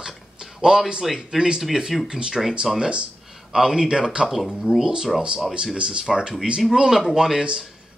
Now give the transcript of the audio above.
Well, obviously, there needs to be a few constraints on this. We need to have a couple of rules, or else obviously this is far too easy. Rule number one is